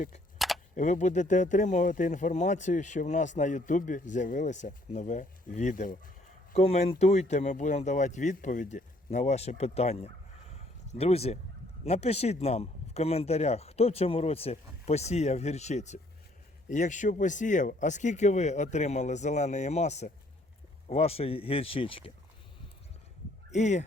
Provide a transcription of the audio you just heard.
І ви будете отримувати інформацію, що в нас на Ютубі з'явилося нове відео. Коментуйте, ми будемо давати відповіді на ваші питання. Друзі, напишіть нам в коментарях, хто в цьому році посіяв гірчицю. І якщо посіяв, а скільки ви отримали зеленої маси вашої гірчички? І